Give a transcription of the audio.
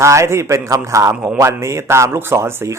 ท้ายที่เป็นคำถามของวันนี้ตามลูกศรสี